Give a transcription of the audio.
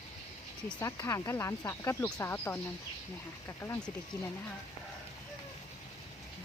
ที่ซักข้างกับหลานสาวกับลูกสาวตอนนั้นเนี่ยค่ะก็กำลังสิได้กินแล้วนะคะ